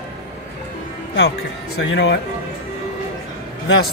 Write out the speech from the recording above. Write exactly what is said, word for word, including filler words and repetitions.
Okay, so you know what? That's